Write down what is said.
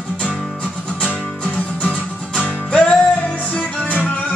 Basically blue.